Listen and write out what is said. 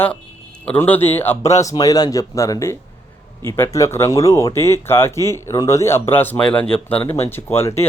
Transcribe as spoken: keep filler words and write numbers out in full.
రెండోది అబ్రాస్ మైలా అని చెప్తున్నారండి. ఈ పెట్టల యొక్క రంగులు ఒకటి కాకి, రెండోది అబ్రాస్ మైలా అని చెప్తున్నారండి. మంచి క్వాలిటీ.